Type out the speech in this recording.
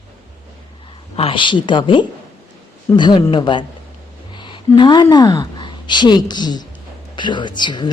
আসি তবে, ধন্যবাদ। না না, সে কি, প্রচুর।